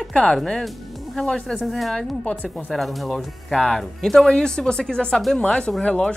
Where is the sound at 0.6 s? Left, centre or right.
Centre.